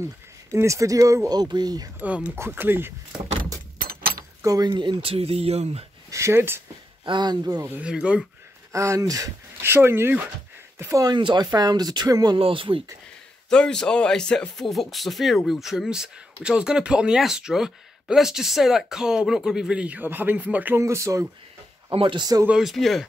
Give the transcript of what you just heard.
In this video I'll be quickly going into the shed and where are they? There we go, and showing you the finds I found as a 2-in-1 last week. Those are a set of 4 Vauxhall Zafira wheel trims, which I was going to put on the Astra, but let's just say that car we're not going to be really having for much longer, so I might just sell those. But yeah.